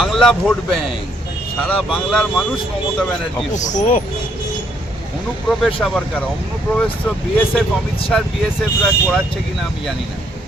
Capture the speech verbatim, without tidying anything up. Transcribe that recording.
Bangla vote bank, সারা বাংলার মানুষ মমতা ব্যানার্জির ভোট। অনুপ্রবেশ আবার কার? অনুপ্রবেশ তো বিএসএফ, অমিত শাহ বিএসএফরা করাচ্ছে কিনা আমি জানি না।